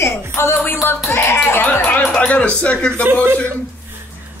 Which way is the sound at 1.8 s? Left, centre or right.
Left.